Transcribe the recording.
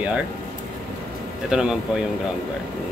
Ito naman po yung ground wire.